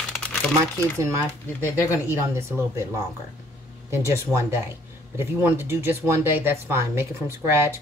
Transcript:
But my kids and they're going to eat on this a little bit longer than just one day. But if you wanted to do just one day, that's fine. Make it from scratch.